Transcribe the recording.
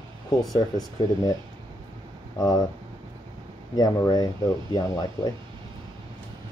Cool surface could emit gamma ray, though it would be unlikely.